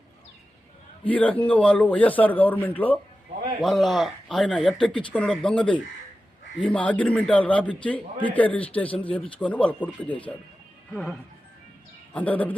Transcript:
ఈ రకంగా వాళ్ళు వైఎస్ఆర్ గవర్నమెంట్లో వాళ్ళ ఆయన ఎట్టెక్కించుకున్నాడు దొంగది ఈమె అగ్రిమెంట్ వాళ్ళు రాపిచ్చి పీకే రిజిస్ట్రేషన్ చేయించుకొని వాళ్ళ కొడుకు చేశాడు. అంతకు తప్పితే.